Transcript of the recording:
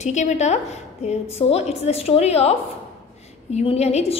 ٹھیک ہے بیٹا؟ تے so it's the story of union is.